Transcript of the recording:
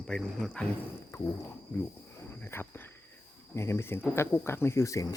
ไปนวดพันถูอยู่นะครับ เนี่ยจะมีเสียงกุ๊กกักกุ๊กกักนี่คือเสียง